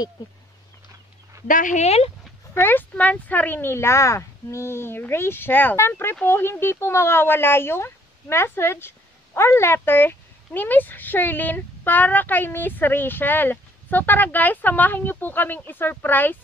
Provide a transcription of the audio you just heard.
Dahil first monthsary nila ni Rachel. Siyempre po, hindi po mawawala yung message or letter ni Miss Sherlyn para kay Miss Rachel. So tara guys, samahan niyo po kaming isurprise.